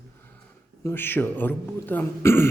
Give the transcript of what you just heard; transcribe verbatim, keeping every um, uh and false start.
Ну що, робота.